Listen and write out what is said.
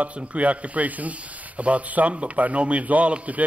And preoccupations about some, but by no means all, of today's.